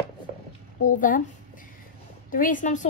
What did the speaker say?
All them. The reason I'm